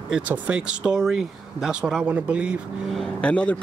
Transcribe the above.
It's a fake story. That's what I want to believe. And other